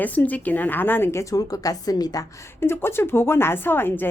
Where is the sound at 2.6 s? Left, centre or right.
Left.